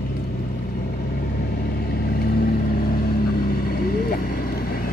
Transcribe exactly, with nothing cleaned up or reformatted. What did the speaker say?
Iya.